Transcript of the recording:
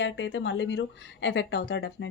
అయితే మళ్ళీ మీరు ఎఫెక్ట్ అవుతారు డెఫినెట్.